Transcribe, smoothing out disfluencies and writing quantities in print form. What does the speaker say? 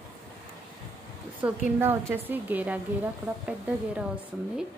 So కింద వచ్చేసి గేరా కూడా పెద్ద గేరా వస్తుంది.